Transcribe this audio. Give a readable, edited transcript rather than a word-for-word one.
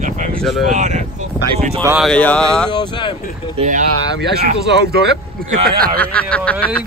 Ja, 5 minuten varen. 5 minuten varen, ja. Ja, maar jij zoekt ons naar Hoofddorp. Ja, weet ik.